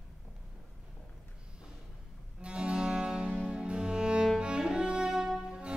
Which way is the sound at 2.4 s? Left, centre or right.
Right.